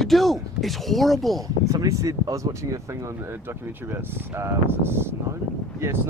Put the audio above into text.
Do. It's horrible. Somebody said, I was watching a thing on a documentary about, was it Snowden? Yeah, Snowden.